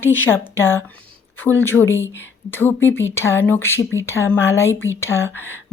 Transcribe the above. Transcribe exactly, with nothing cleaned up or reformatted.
পাটিসাপটা, ফুলঝুরি, ধুপি পিঠা, নকশি পিঠা, মালাই পিঠা।